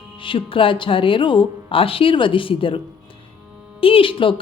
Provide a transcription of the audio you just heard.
ಶುಕ್ರಾಚಾರ್ಯರು ಆಶೀರ್ವದಿಸಿದರು. ಈ ಶ್ಲೋಕ.